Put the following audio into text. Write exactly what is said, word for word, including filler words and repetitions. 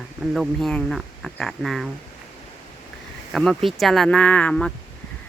มันลมแห้งเนาะอากาศหนาว ก็มาพิจารณามา